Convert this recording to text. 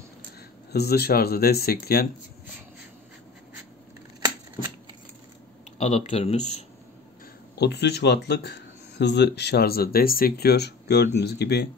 Hızlı şarjı destekleyen adaptörümüz. 33 wattlık hızlı şarjı destekliyor. Gördüğünüz gibi.